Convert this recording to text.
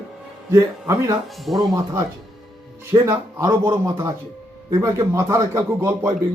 যে আমি না বড় মাথা আছে, সে না আরো বড় মাথা আছে। দেখবেন আজকে মাথার আজকাল খুব গল্প হয়।